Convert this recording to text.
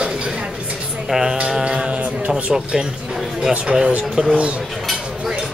Thomas Watkin, West Wales, Cwrw.